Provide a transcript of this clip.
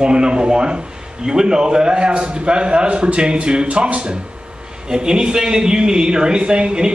Number one, you would know that that has pertained to tungsten. And anything that you need or anything, any